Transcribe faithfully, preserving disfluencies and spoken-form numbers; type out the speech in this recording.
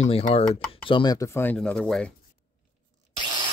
Hard, so I'm gonna have to find another way.